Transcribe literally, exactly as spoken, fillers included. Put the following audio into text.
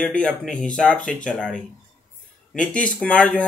अपने हिसाब से चला रही है। नीतीश कुमार जो है।